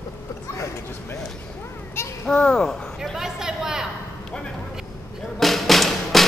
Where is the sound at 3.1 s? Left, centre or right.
Centre.